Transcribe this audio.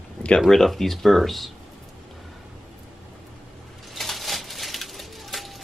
Get rid of these burrs.